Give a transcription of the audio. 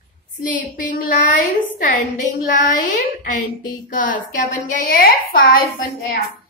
Sleeping line, standing line, anti curve. क्या बन गया ये? 5 बन गया।